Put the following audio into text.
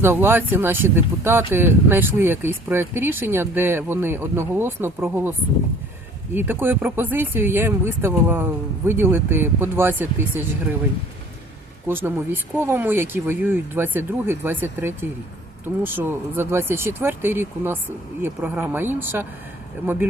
Можновладці, наші депутати знайшли якийсь проект рішення, де вони одноголосно проголосують. І такою пропозицією я їм виставила виділити по 20 тисяч гривень кожному військовому, які воюють 22-23 рік. Тому що за 24 рік у нас є програма інша.